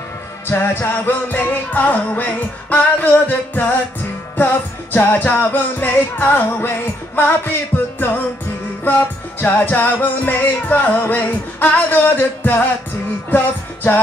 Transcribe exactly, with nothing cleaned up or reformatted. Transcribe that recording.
Jah Jah will make a way. I know the dirty tough. Jah Jah will make a way. My people don't give up. Jah Jah will make a way. I know the dirty tough. Jah.